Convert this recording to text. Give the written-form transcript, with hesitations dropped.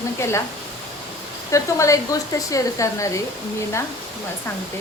केला तर तुम्हाला एक गोष्ट शेअर करणार आहे मी ना, तुम्हाला सांगते.